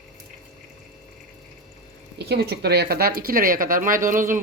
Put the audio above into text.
2,5 liraya kadar, 2 liraya kadar maydanozum.